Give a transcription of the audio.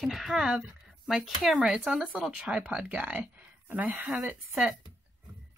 Can have my camera, it's on this little tripod guy, and I have it set.